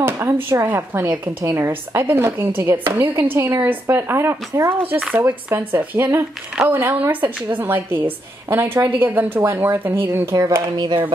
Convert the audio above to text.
I'm sure I have plenty of containers. I've been looking to get some new containers, but I don't, they're all just so expensive, you know? Oh, and Eleanor said she doesn't like these. And I tried to give them to Wentworth and he didn't care about them either.